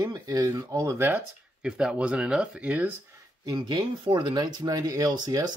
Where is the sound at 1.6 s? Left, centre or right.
Centre.